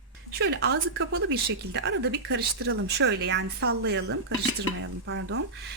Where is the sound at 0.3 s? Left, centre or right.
Right.